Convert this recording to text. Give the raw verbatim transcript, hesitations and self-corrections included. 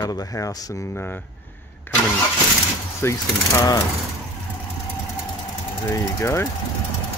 Out of the house and uh, come and see some cars. There you go.